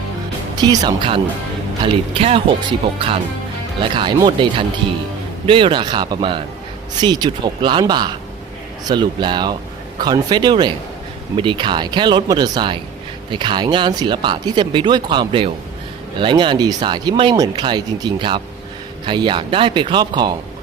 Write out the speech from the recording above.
ที่สำคัญผลิตแค่ 66 คัน และขายหมดในทันทีด้วยราคาประมาณ 4.6 ล้านบาท สรุปแล้ว Confederate ไม่ได้ขายแค่รถมอเตอร์ไซค์แต่ขายงานศิลปะที่เต็มไปด้วยความเร็ว และงานดีไซน์ที่ไม่เหมือนใครจริง ๆ ครับ ใครอยากได้ไปครอบครอง